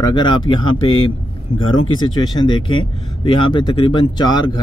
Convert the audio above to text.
और अगर आप यहाँ पे घरों की सिचुएशन देखें तो यहाँ पे तकरीबन 4 घर।